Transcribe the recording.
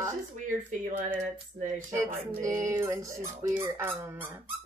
It's just weird feeling, and it's new. It's new, and she's weird. I don't know.